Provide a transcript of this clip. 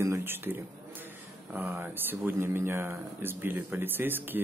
04. Сегодня меня избили полицейские.